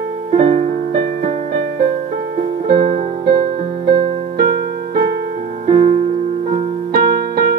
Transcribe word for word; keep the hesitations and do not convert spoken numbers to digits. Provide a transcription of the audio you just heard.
(no speech)